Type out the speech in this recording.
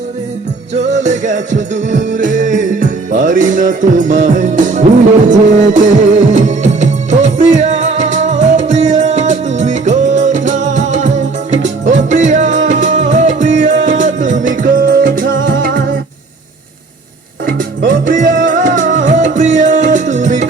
চলে গেছো দূরে, পারি না তোমায় ভুলে যেতে। ও প্রিয়া, ও প্রিয়া, তুমি কোথায়? ও প্রিয়া, ও প্রিয়া, তুমি কোথায়? ও প্রিয়া, ও প্রিয়া, তুমি।